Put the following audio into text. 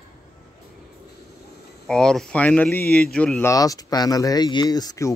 और फाइनली ये जो लास्ट पैनल है ये इसके